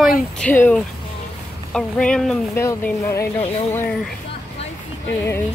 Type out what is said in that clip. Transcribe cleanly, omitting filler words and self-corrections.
Going to a random building that I don't know where it is.